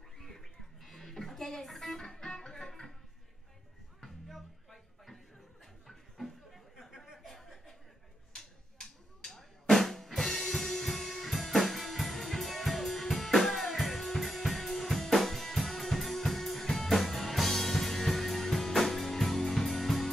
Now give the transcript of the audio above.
OK です。